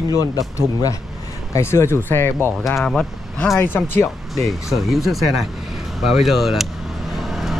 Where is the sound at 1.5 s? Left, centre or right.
Left.